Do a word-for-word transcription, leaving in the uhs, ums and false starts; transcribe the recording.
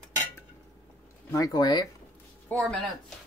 Microwave. Four minutes.